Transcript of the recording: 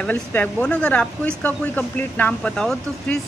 Devils backbone, अगर आपको इसका कोई कंप्लीट नाम पता हो तो प्लीज़।